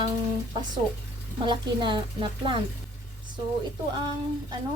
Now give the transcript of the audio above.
Paso, malaki na plant. So ito ang ano.